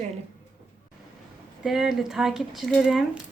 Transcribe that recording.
Değerli takipçilerim,